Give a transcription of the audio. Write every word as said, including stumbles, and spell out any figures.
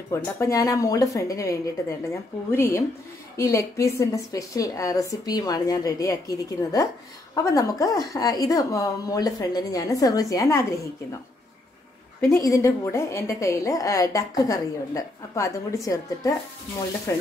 ഉണ്ട്. അപ്പോൾ ഞാൻ ആ മോളുടെ ഫ്രണ്ടിന് വേണ്ടിയിട്ട് തേണ്ട ഞാൻ പൂരിയും ഈ ലെഗ് പീസിന്റെ സ്പെഷ്യൽ റെസിപ്പിയുമാണ് ഞാൻ റെഡിയാക്കിയിരിക്കുന്നത്. അപ്പം നമുക്ക് ഇത് മോളുടെ ഫ്രണ്ടിന് ഞാൻ സെർവ് ചെയ്യാൻ ആഗ്രഹിക്കുന്നു. പിന്നെ ഇതിന്റെ കൂടെ എന്റെ കയ്യിൽ ഡക്ക് കറിയുണ്ട്. അപ്പോൾ അതും കൂടി ചേർത്തിട്ട് മോളുടെ ഫ്രണ്ട്.